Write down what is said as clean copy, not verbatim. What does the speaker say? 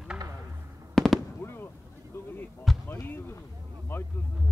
俺はだから毎年。